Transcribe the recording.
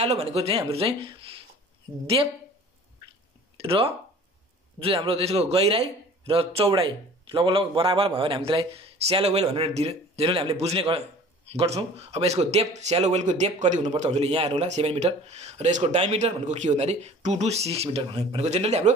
Shallow भनेको चाहिँ हाम्रो चाहिँ डेप्थ र जुन हाम्रो त्यसको गहिराइ र चौडाइ लगभग लगभग बराबर भयो भने हामी त्यसलाई स्यालो वेल भनेर जेनरली हामीले बुझ्ने गर्छौँ। अब यसको डेप्थ, स्यालो वेलको डेप्थ कति हुनुपर्छ हजुरले यहाँ हेर्नु होला 7 मिटर र यसको डायमिटर भनेको के हो भन्दाखेरि 2 to 6 metre भनेको जेनरली हाम्रो।